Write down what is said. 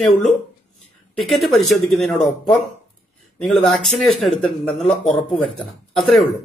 ഉള്ളൂ. ടിക്കറ്റ് പരിശോധിക്കുന്നതിനോടൊപ്പം നിങ്ങൾ വാക്സിനേഷൻ എടുത്തിട്ടുണ്ടെന്നുള്ള ഉറപ്പ് വരുത്തണം, അത്രയേ ഉള്ളൂ.